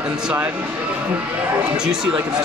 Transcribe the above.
Inside, juicy like it's